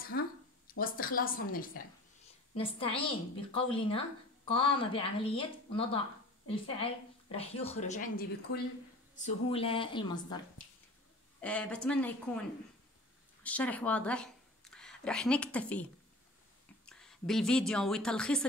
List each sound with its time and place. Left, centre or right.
0.1 s a sound: left
0.7 s a woman's voice: left
11.4 s speech: centre
13.4 s speech: centre